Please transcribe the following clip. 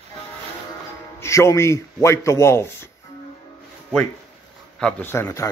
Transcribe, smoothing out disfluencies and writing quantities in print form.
Show me, wipe the walls. Wait, have the sanitizer.